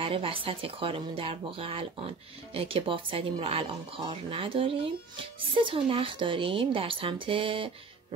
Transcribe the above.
وسط کارمون در واقع الان که بافت زدیم رو الان کار نداریم. سه تا نخ داریم در سمت.